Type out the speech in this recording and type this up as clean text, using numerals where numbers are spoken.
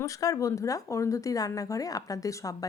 নমস্কার বন্ধুরা, অরুন্ধতী রান্নাঘরে আপনাদের সবাই।